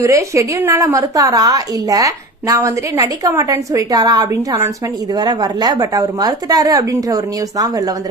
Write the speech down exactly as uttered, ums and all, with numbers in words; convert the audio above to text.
இவரு ஷெட்யூல்னால மறுத்தாரா இல்ல நான் வந்துட்டு நடிக்க மாட்டேன்னு சொல்லிட்டாரா அப்படின்ற அனௌன்ஸ்மெண்ட் இதுவரை வரல. பட் அவர் மறுத்துட்டாரு அப்படின்ற ஒரு நியூஸ் தான் வெளில வந்திருக்கு.